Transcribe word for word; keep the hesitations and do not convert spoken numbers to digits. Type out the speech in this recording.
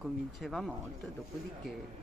Convinceva molto, e dopodiché.